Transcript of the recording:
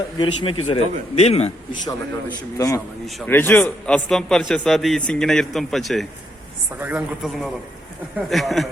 Görüşmek üzere. Tabii. Değil mi? İnşallah kardeşim, Tamam. inşallah, inşallah. Reco aslan parçası, hadi iyisin, yine yırttın paçayı. Sokaktan kurtuldun oğlum.